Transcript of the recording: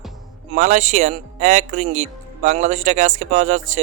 Malaysian 1 ringgit Bangladeshi টাকা আজকে পাওয়া যাচ্ছে।